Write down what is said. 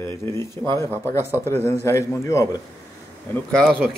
Aí teria que ir lá levar para gastar R$ 300 de mão de obra. Mas no caso aqui,